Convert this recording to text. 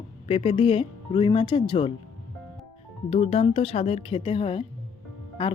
পেঁপে দিয়ে রুই মাছের ঝোল। দুর্দান্ত স্বাদের খেতে হয়। আর।